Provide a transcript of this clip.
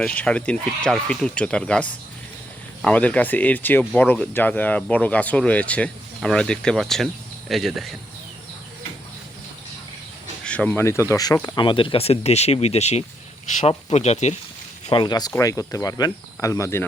3.5 fit 4 fit উচ্চতার গাছ। আমাদের কাছে এর চেয়েও বড় বড় গাছও রয়েছে, আপনারা দেখতে পাচ্ছেন। এই যে দেখেন সম্মানিত দর্শক, আমাদের কাছে দেশি বিদেশি সব প্রজাতির ফল গাছ ক্রয় করতে পারবেন আলমাদিনা।